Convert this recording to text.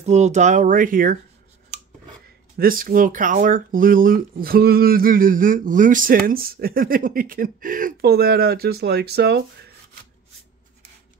Little dial right here. This little collar loosens, and then we can pull that out just like so.